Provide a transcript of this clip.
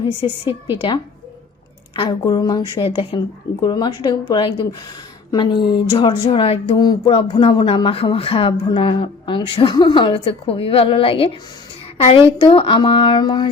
হয়েছে সিটপিঠা আর গরুর মাংস। দেখেন গরুর মাংসটা পুরো একদম মানে ঝরঝরা, একদম পুরো ভুনা ভুনা মাখা মাখা ভুনা মাংস, আমার কাছে খুবই ভালো লাগে। আর এই তো আমার মনে হয়।